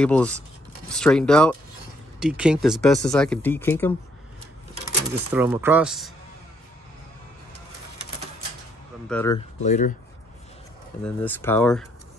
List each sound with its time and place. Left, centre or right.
0.0 s speech: centre
5.3 s speech: centre
9.1 s speech: centre
9.6 s speech: centre
11.1 s speech: centre